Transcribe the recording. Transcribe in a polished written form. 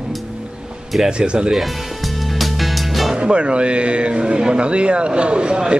Gracias, Andrea. Bueno, buenos días.